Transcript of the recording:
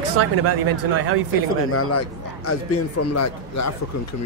Excitement about the event tonight. How are you feeling about it? Man, like, as being from like the African community.